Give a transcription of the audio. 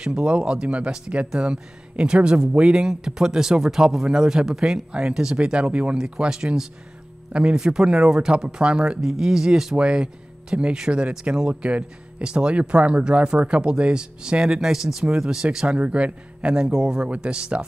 Below. I'll do my best to get to them. In terms of waiting to put this over top of another type of paint, I anticipate that'll be one of the questions. I mean, if you're putting it over top of primer, the easiest way to make sure that it's going to look good is to let your primer dry for a couple days, sand it nice and smooth with 600 grit, and then go over it with this stuff.